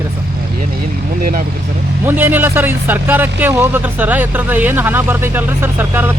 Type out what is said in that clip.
Sir. ಏನು ಮುಂದೆ ಏನಾಗ್ಬೇಕು ಸರ್? ಮುಂದೆ ಏನಿಲ್ಲ ಸರ್, ಇದು ಸರ್ಕಾರಕ್ಕೆ ಹೋಗ್ಬೇಕ್ರಿ ಸರ್. ಇತ್ರದ ಏನು ಹಣ ಬರ್ತೈತಲ್ರಿ ಸರ್, ಸರ್ಕಾರದ.